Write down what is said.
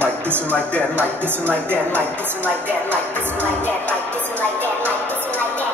Like this and like that, like this and like that, like this and like that, like this and like that, like this and like that, like this and like that.